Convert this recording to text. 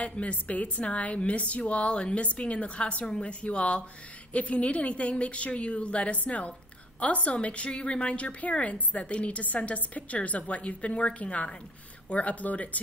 Miss Bates and I miss you all and miss being in the classroom with you all. If you need anything, make sure you let us know. Also, make sure you remind your parents that they need to send us pictures of what you've been working on or upload it to